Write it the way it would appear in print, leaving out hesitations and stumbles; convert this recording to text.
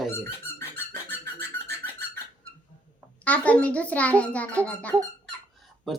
आपण मी दुसरा आणायला जाणार आता. बरं.